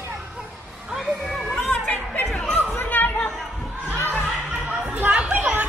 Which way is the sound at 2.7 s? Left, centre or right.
Left.